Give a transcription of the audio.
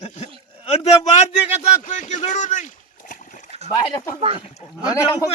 અડધા બહાર દેખાતા કોઈ કે જડું નહીં. બહાર તો મને.